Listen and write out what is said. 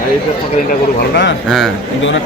এই গরু ভালো না? হ্যাঁ। কিন্তু ওনার।